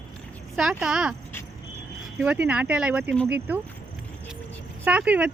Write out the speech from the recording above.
ಸಾಕಾ ಇವತ್ತಿನ ಆಟ ಎಲ್ಲ? ಇವತ್ತಿನ ಮುಗೀತು, ಸಾಕು ಇವತ್ತು.